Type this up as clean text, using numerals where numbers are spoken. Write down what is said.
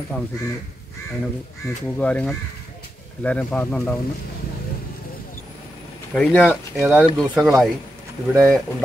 താമസിക്കുന്നത്. അതിനൊരു നീക്കുപോക്ക് കാര്യങ്ങൾ എല്ലാവരുടെയും ഭാഗത്തുനിന്നുണ്ടാവുന്നു. കഴിഞ്ഞ ഏതാനും ദിവസങ്ങളായി ഇവിടെ.